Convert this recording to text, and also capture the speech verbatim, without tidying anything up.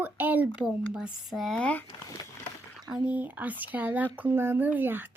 El bombası. Hani askerler kullanır ya.